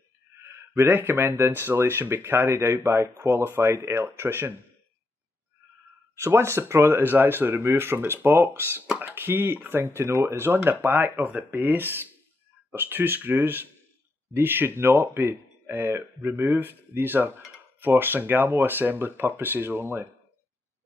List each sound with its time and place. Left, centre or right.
0.4 s speech: right
6.1 s speech: right